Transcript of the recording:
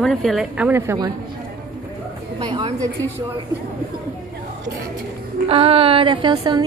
Want to feel it. I want to feel one. My arms are too short. Oh, that feels so neat.